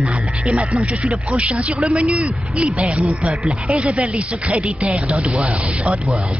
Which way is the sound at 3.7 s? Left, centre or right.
Right.